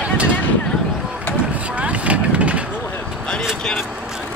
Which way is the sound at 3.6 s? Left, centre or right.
Centre.